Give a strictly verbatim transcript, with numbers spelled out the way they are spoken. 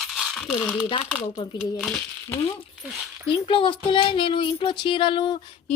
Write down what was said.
చూడండి, డాక్టర్ బాబు పంపిణీ ఇవన్నీ. ఇంట్లో వస్తువులే. నేను ఇంట్లో చీరలు.